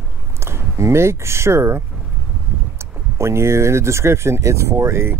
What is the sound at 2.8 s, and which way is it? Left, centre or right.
Speech, right.